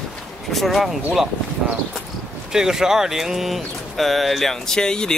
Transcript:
这说实话很古老啊。这个是2010。